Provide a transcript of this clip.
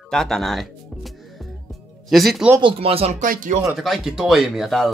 Tätä näin. Ja sit lopulta, kun mä olin saanut kaikki johdot ja kaikki toimia tällä.